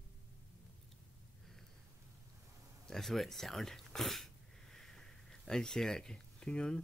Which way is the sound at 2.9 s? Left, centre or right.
Centre.